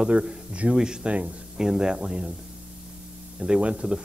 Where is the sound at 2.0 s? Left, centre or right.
Right.